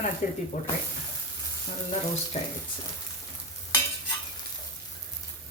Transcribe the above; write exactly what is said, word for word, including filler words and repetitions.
நான் திருப்பி போடுறேன். நல்லா ரோஸ்ட் ஆகிடுச்சு.